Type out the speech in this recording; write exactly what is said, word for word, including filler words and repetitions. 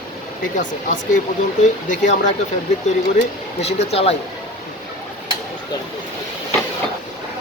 ঠিক আছে, আজকে এই পর্যন্তই। দেখি আমরা একটা ফ্যাব্রিক তৈরি করি, মেশিনটা চালাই।